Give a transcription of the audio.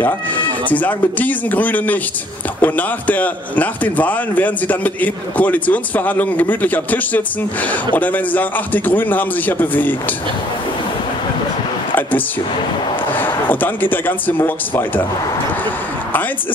Ja? Sie sagen, mit diesen Grünen nicht. Und nach den Wahlen werden Sie dann mit eben Koalitionsverhandlungen gemütlich am Tisch sitzen und dann werden Sie sagen, ach, die Grünen haben sich ja bewegt. Ein bisschen. Und dann geht der ganze Murks weiter. Eins ist